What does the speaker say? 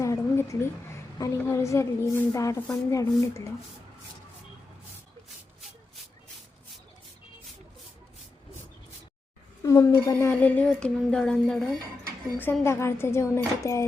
झाडून घेतली आणि घर झाडली, मग दार पण झाडून घेतलं. मम्मी पण आलेली होती मग दळण दळून. मग संध्याकाळचं जेवणाची तयारी.